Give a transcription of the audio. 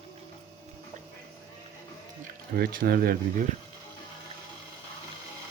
Evet, Çınar da yardım ediyor.